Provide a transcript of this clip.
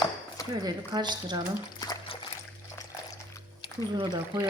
Şöyle bir karıştıralım. Tuzunu da koyalım.